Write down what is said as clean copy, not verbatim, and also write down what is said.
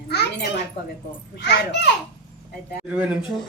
ನೀನೇ ಮಾಡ್ಕೋಬೇಕು, ಹುಷಾರು, ಆಯ್ತಾ? 20 నిమిషం.